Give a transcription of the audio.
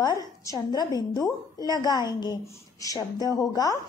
पर चंद्र बिंदु लगाएंगे। शब्द होगा।